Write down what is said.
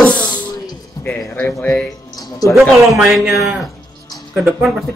Oke, Ray mulai Tuh gue kalau mainnya ke depan pasti.